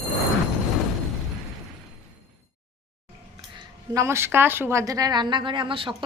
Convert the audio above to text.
নমস্কার, সুভদ্রা রান্নাঘরে আমার সকল।